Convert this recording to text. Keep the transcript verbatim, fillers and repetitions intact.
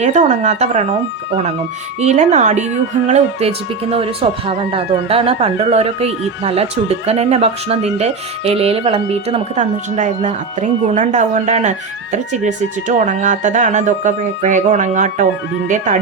ഏത് ഉണങ്ങാത്ത വ്രണവും ഉണങ്ങും. ഇല നാഡീവ്യൂഹങ്ങളെ ഉത്തേജിപ്പിക്കുന്ന ഒരു സ്വഭാവം ഉണ്ട്. അതുകൊണ്ടാണ് പണ്ടുള്ളവരൊക്കെ ഈ നല്ല ചുടുക്കൻ തന്നെ ഭക്ഷണം ഇതിൻ്റെ ഇലയിൽ വിളമ്പിയിട്ട് നമുക്ക് തന്നിട്ടുണ്ടായിരുന്നത്. അത്രയും ഗുണം ഉണ്ടാവുകൊണ്ടാണ്. എത്ര ചികിത്സിച്ചിട്ട് ഉണങ്ങാത്തതാണ് ഇതൊക്കെ വേഗം ഉണങ്ങാട്ടോ. ഇതിൻ്റെ തടി.